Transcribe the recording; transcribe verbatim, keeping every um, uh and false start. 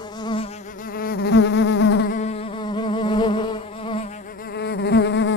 (no speech)